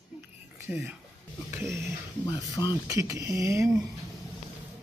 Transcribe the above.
Okay, my fan kick in.